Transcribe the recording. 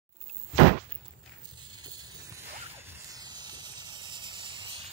(no speech)